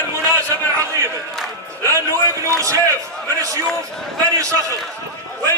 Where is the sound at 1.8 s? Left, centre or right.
Right.